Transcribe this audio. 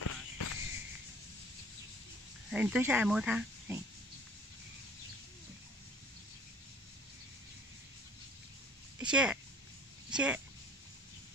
哎，你蹲下来摸它，嘿。谢谢，谢谢。